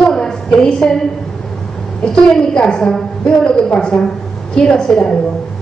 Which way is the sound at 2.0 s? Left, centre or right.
Left.